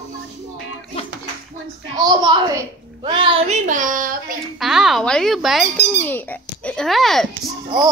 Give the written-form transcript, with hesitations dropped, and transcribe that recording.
Oh my. Ow, why are you biting me? It hurts. Oh.